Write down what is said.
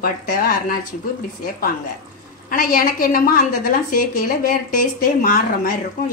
பட்டை, அருணாச்சி பூ இப்படி சேர்ப்பாங்க. ஆனால் எனக்கு என்னமோ அந்த இதெல்லாம் சேர்க்கையில் வேறு டேஸ்ட்டே மாறுற மாதிரி இருக்கும்.